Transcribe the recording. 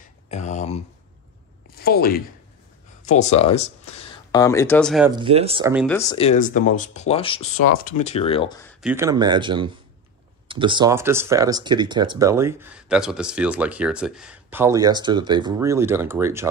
Fully full size. It does have this. I mean, this is the most plush, soft material. If you can imagine the softest, fattest kitty cat's belly, that's what this feels like here. It's a polyester that they've really done a great job.